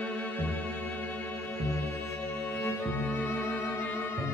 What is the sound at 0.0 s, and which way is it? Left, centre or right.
Music, centre.